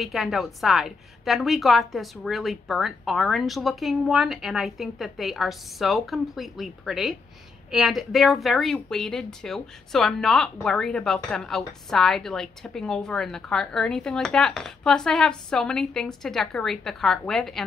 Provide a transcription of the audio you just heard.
Weekend outside. Then we got this really burnt orange looking one, and I think that they are so completely pretty. And they're very weighted too, so I'm not worried about them outside, like tipping over in the cart or anything like that. Plus, I have so many things to decorate the cart with, and